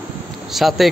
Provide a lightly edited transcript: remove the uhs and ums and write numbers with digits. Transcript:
সাথে।